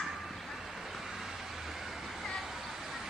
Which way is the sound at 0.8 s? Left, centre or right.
Centre.